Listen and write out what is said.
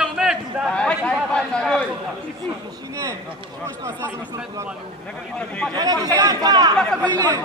Un metru! Hai, hai, fața lui! Cine?